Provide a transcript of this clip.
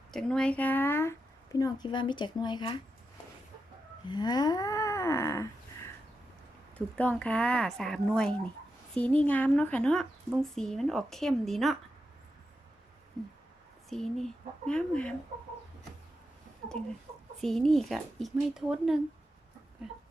จักหน่วยคะ พี่น้องคิดว่ามีจักหน่วยคะ ถูกต้องค่ะ สามหน่วยนี่ สีนี่งามเนาะค่ะเนาะ เบิ่งสีมันออกเข้มดีเนาะ สีนี่งามงามจังเลย สีนี่ก็อีกไม่โทนหนึ่งค่ะ